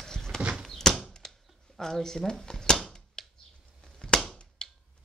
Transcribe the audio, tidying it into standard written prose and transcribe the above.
Ah oui, c'est bon.